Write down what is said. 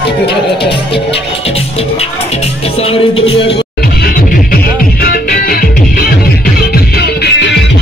सारी दुनिया को।